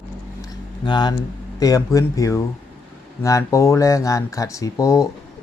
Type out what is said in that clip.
งานเตรียมพื้นผิว งานโป๊และงานขัดสีโป๊